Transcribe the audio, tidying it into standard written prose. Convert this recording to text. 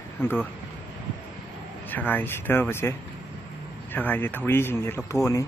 ꯑꯗꯣ ꯁꯒꯥꯏ ꯁꯤꯊꯕꯁꯦ, ꯁꯒꯥꯏꯁꯦ ꯊꯧꯔꯤꯁꯤꯡꯁꯦ ꯂꯧꯊꯣꯛꯑꯅꯤ꯫